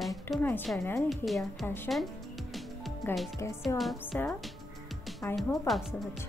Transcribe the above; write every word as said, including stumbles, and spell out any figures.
Back to my channel Hiya Fashion. Guys, कैसे हो आप सब? I hope आप सब अच्छे।